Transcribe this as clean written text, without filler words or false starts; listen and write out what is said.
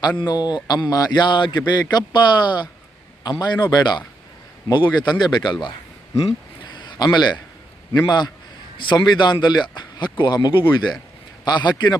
ಅನ್ನೋ ಅಮ್ಮ ಯಾಕೆ ಬೇಕಪ್ಪ? ಅಮ್ಮ ಏನೋ ಬೇಡ, ಮಗುಗೆ ತಂದೆ ಬೇಕಲ್ವಾ? ಆಮೇಲೆ ನಿಮ್ಮ ಸಂವಿಧಾನದಲ್ಲಿ ಹಕ್ಕು ಆ ಮಗುಗೂ ಇದೆ. ಆ ಹಕ್ಕಿನ.